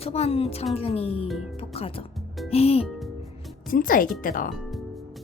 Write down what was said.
초반 창균이 포카죠. 진짜 애기 때다.